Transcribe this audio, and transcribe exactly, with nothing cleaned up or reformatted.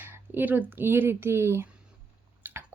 ಈ ರು ಈ ರೀತಿ.